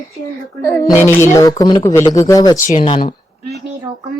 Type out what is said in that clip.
నేను ఈ లోకమునకు వెలుగుగా వచ్చి ఉన్నాను.